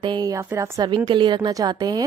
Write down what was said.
हैं या फिर आप सर्विंग के लिए रखना चाहते हैं।